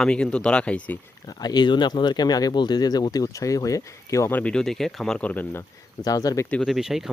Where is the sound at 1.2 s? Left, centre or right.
Left.